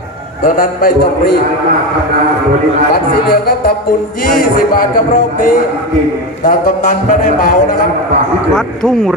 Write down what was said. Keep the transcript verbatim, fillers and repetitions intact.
ดังนั้นไม่ต้องรีบ บัตรสีเหลืองครับทำบุญ ยี่สิบ บาทครับรอบนี้ แต่กำนันไม่ได้เหมานะครับ วัดทุ่ง